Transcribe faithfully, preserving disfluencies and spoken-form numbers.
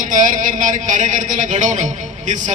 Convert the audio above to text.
तयार करणं आणि कार्यकर्त्याला घडवणं ही.